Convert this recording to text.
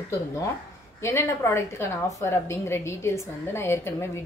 கொடுத்துருந்தோம். என்னென்ன ப்ராடக்ட்டுக்கான ஆஃபர் அப்படிங்கிற டீட்டெயில்ஸ் வந்து நான் ஏற்கனவே.